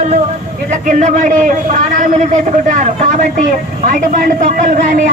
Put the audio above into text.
ఇట్లా కింద పడి ప్రాణాల మీద తెచ్చుకుంటారు. కాబట్టి అరటిపండు తొక్కలు కానీ.